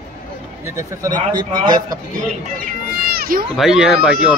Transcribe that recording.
ये जैसे सर एक पेट की गैस का पीछे। क्यों? तो भाई ये है बाकी और।